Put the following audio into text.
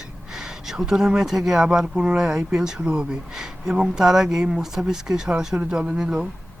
17 মে থেকে আবার পুনরায় আইপিএল শুরু হবে এবং তার আগেই মোস্তাফিজকে সরাসরি দলে নিল।